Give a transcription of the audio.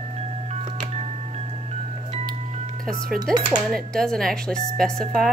Because for this one, it doesn't actually specify.